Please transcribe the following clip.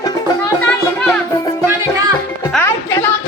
এই কেলা।